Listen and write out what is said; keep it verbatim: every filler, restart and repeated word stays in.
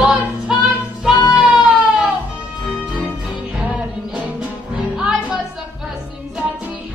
Good times go! If he had an aim, then I was the first things that he.